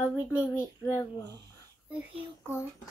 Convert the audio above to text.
Whitney River. If you go.